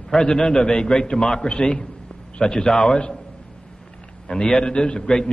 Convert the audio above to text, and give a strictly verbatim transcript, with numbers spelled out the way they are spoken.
President of a great democracy such as ours and the editors of great